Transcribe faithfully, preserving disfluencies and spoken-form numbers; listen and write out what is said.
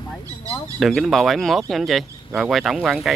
Đường kính bầu bảy mươi mốt nha anh chị. Rồi quay tổng quan cây.